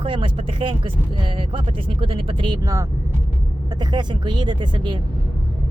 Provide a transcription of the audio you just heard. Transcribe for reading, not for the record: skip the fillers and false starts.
Рухаємось потихеньку, квапитись нікуди не потрібно. Потихесеньку їдете собі.